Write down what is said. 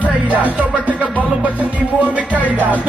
সবার থেকে ভালোবাসা নিবো আমি কাইরা।